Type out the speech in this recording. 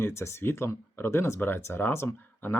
Світлом, родина збирається разом, а